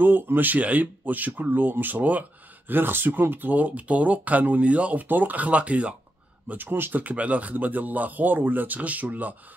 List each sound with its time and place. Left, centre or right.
0.0 s speech: right
2.7 s speech: right
6.5 s speech: right
7.0 s speech: right